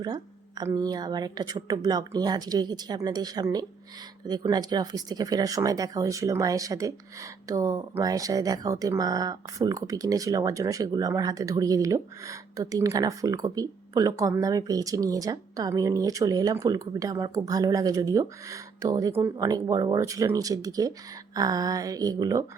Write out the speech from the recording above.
আমি আবার একটা ছোট্ট ব্লগ নিয়ে হাজির হয়ে গেছি আপনাদের সামনে। তো দেখুন, আজকের অফিস থেকে ফেরার সময় দেখা হয়েছিল মায়ের সাথে। তো মায়ের সাথে দেখা হতে মা ফুলকপি কিনেছিল আমার জন্য, সেগুলো আমার হাতে ধরিয়ে দিল। তো তিনখানা ফুলকপি বললো কম দামে পেয়েছি, নিয়ে যা। তো আমিও নিয়ে চলে এলাম। ফুলকপিটা আমার খুব ভালো লাগে যদিও। তো দেখুন, অনেক বড় বড় ছিল নিচের দিকে আর এগুলো।